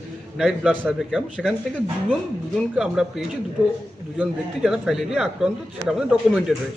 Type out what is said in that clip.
Night blood survey camp, সেখান থেকে দুজনকে আমরা পেয়েছি, দুজন ব্যক্তি যারা ফাইলেরিয়া আক্রান্ত, সেটা আমাদের ডকুমেন্টেড হয়েছে।